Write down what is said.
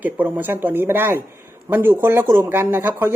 จโปรโมชั่นตัวนี้ไม่ได้ มันอยู่คนละกลุ่มกันนะครับเขา